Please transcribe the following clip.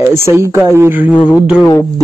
सही का ये रुद्र रूप।